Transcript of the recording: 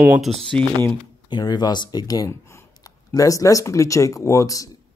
Want to see him in Rivers again. Let's quickly check what